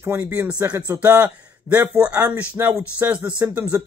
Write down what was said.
20b in Masechet Sotah. Therefore, our Mishnah, which says the symptoms